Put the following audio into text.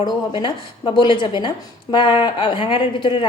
হবে না বা বলে যাবে না, বা হ্যাঙ্গারের ভিতরে।